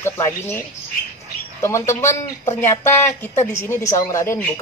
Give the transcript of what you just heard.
Deket lagi nih. Teman-teman, ternyata kita di sini di Saung Raden bukan.